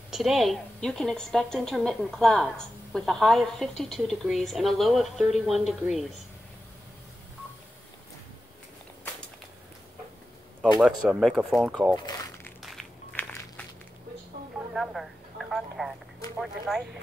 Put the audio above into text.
Today, you can expect intermittent clouds, with a high of 52 degrees and a low of 31 degrees. Alexa, make a phone call. Which phone number, contact, or device?